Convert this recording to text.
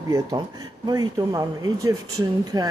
Kobietą, bo i tu mamy i dziewczynkę,